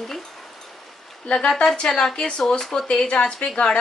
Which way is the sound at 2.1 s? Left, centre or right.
Left.